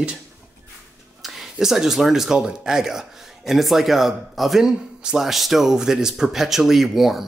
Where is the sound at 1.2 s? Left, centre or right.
Centre.